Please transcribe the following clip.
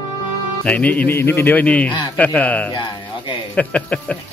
Nah, ini video ini. Nah, video. Ya, oke.